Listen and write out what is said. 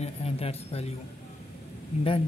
and that's value. Then.